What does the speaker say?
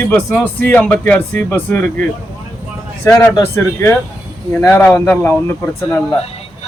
பஸ்ஸும் C56 C பஸ்ஸும் இருக்குது, ஷேர் ஆட்டோஸ் இருக்குது. நீங்கள் நேராக வந்துடலாம், ஒன்றும் பிரச்சனை இல்லை.